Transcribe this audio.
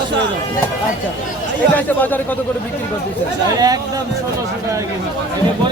আচ্ছা, এটা হচ্ছে বাজারে কত করে বিক্রি করতেছে? একদম 1600 টাকা কেজি।